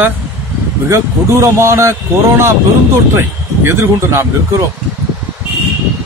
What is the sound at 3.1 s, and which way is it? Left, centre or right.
Speech, right.